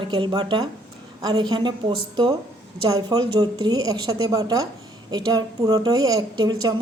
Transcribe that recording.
নারকেল বাটা, আর এখানে পোস্ত, জায়ফল, জয়িত্রী একসাথে বাটা, এটা পুরোটাই 1 টেবিল চামচ।